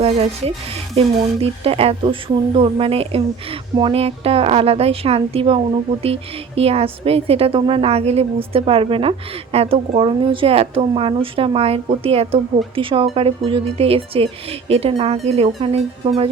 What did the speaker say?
আছে। এই মন্দিরটা এত সুন্দর, মানে মনে একটা আলাদাই শান্তি বা অনুভূতি আসবে, সেটা তোমরা না গেলে বুঝতে পারবে না। এত গরমেও যে এত মানুষরা মায়ের প্রতি এত ভক্তি সহকারে পুজো দিতে এসছে, এটা না গেলে ওখানে তোমরা।